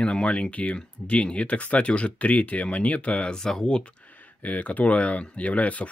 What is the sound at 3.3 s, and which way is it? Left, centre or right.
Speech, centre.